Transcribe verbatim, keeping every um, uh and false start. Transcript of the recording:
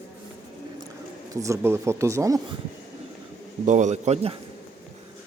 Тут зробили фотозону до Великодня.